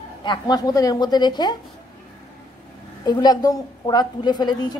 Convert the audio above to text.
এক মাস মতন এর মধ্যে রেখে এগুলো একদম ওরা তুলে ফেলে দিয়েছিল।